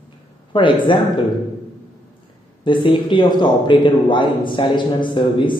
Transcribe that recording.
For example, the safety of the operator while installation and service.